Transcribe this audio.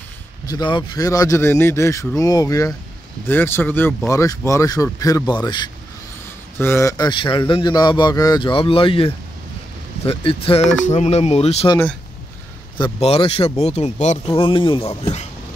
جناب، فیر اج رینی ڈے شروع ہو گیا۔ دیکھ سکدے ہو، بارش، بارش اور پھر بارش۔ تے ایہہ شیلڈن جناب آ کے جاب لائی اے۔ تے اتھے سامنے موریسن اے۔ تے بارش ہے بہت، ہن باہر ٹرن نہیں ہوندا پیا۔